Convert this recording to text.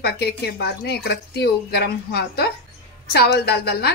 पके के बाद में एक रत्ती गर्म हुआ तो चावल डाल डालना।